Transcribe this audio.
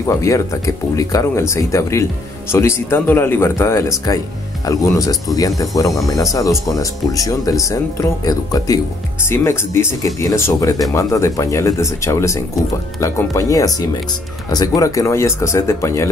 Abierta que publicaron el 6 de abril, solicitando la libertad del Sky. Algunos estudiantes fueron amenazados con la expulsión del centro educativo. Cimex dice que tiene sobredemanda de pañales desechables en Cuba. La compañía Cimex asegura que no hay escasez de pañales.